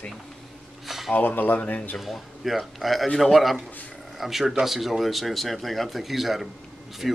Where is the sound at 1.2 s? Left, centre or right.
Left.